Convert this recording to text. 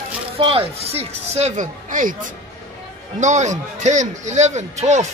5, 6, 7, 8, 9, 10, 11, 12.